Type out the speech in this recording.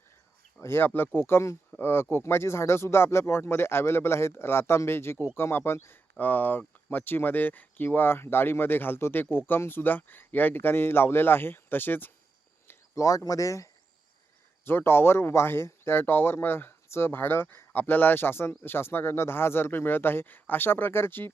हे आपलं कोकमाची झाडंसुद्धा आपल्या प्लॉटमध्ये अवेलेबल आहेत. रातांबे, जे कोकम आपण मच्छीमध्ये किंवा डाळीमध्ये घालतो, ते कोकमसुद्धा या ठिकाणी लावलेलं आहे. तसेच प्लॉटमध्ये जो टॉवर उभा आहे, त्या टॉवरचं भाडं आपल्याला शासनाकडनं 10,000 रुपये मिळत आहे. अशा प्रकारची.